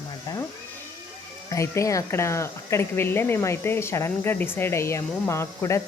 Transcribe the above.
అయితే అక్కడికి వెళ్ళే మేమైతే సడన్గా డిసైడ్ అయ్యాము. మాకు కూడా.